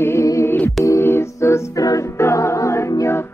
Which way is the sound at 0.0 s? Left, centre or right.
Left.